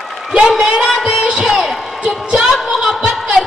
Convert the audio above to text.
ये मेरा देश है, चुपचाप मोहब्बत।